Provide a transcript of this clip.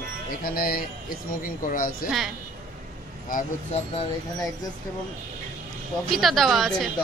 এখানে স্মোকিং করা আছে। হ্যাঁ। আর হচ্ছে আপনার এখানে অ্যাডজাস্টেবল ফিতা দেওয়া আছে।